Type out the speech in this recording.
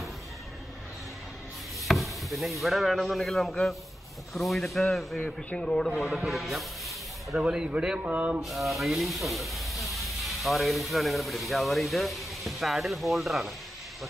പിന്നെ ഇവിടെ വേണമെന്നുണ്ടെങ്കിൽ നമുക്ക് സ്ക്രൂ ചെയ്തിട്ട് phishing road holders പിടിപ്പിക്കാം. അതേപോലെ ഇവിടെയും റെയിലിങ്സ് ഉണ്ട്, ആ റെയിലിങ്സിലാണ് ഇങ്ങനെ പിടിപ്പിക്കുക. അതുപോലെ ഇത് പാഡിൽ ഹോൾഡറാണ്. അപ്പോൾ